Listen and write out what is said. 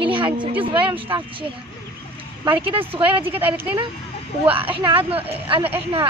شيليها انت، ودي صغيرة مش هتعرف تشيلها. بعد كده الصغيرة دي جت قالت لنا، وإحنا قعدنا إحنا.